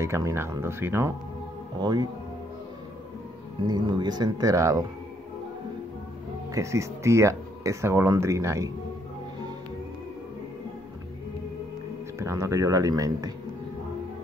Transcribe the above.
Caminando, si no, hoy ni me hubiese enterado que existía esa golondrina ahí, esperando a que yo la alimente.